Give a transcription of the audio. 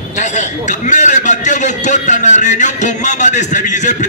Kamerhe bake kokota na réunion comment badéstabiliser.